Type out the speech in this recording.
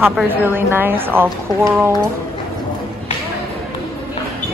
Copper's really nice, all coral.